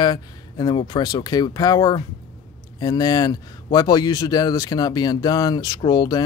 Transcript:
And then we'll press OK with power. And then wipe all user data. This cannot be undone. Scroll down.